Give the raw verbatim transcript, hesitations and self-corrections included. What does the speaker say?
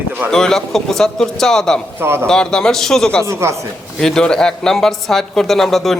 দুই লক্ষ পঁচাত্তর চাওয়া দাম, চাওয়া দাম। দরদামের সুযোগ আছে। সুযোগ আছে। ভিডিওর এক নাম্বার সাইড করে দেন, আমরা দুই।